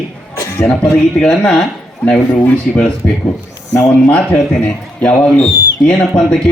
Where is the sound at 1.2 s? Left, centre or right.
Centre.